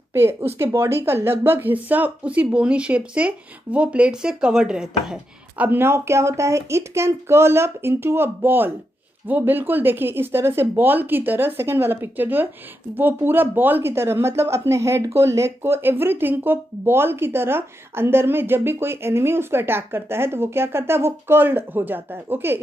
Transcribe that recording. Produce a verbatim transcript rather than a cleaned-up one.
पे उसके बॉडी का लगभग हिस्सा उसी बोनी शेप से, वो प्लेट से कवर्ड रहता है। अब नाउ क्या होता है, it can curl up into a ball. वो बिल्कुल देखिए इस तरह से बॉल की तरह, सेकंड वाला पिक्चर जो है वो पूरा बॉल की तरह, मतलब अपने हेड को, लेग को, एवरीथिंग को बॉल की तरह अंदर में जब भी कोई एनिमी उसको अटैक करता है तो वो क्या करता है, वो कर्ल्ड हो जाता है, ओके।